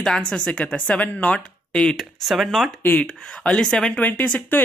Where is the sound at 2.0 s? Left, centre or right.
Centre.